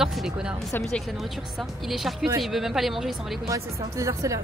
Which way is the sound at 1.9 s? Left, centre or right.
Centre.